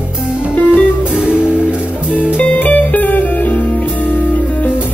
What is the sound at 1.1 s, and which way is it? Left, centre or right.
Music, centre.